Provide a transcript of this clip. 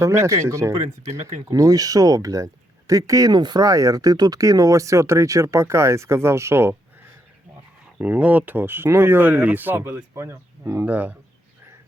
М'якенько, ну, в принципі, м'якенько. Ну і що, блядь? Ти кинув, фраєр, ти тут кинув ось три черпака і сказав, що? Ну тож, ну його лісом. Розслабились, поняв? Да.